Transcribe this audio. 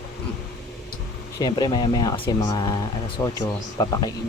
Siyempre maya-maya kasi mga alas 8, papakain.